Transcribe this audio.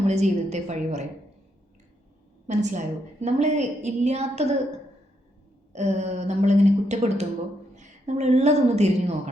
നമ്മൾ ജീവിതത്തെ പഴി പറയും. മനസ്സിലായോ? നമ്മൾ ഇല്ലാത്തത് നമ്മളിങ്ങനെ കുറ്റപ്പെടുത്തുമ്പോൾ നമ്മളുള്ളതൊന്ന് തിരിഞ്ഞു നോക്കണം.